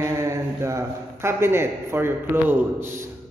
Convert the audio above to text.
And cabinet for your clothes.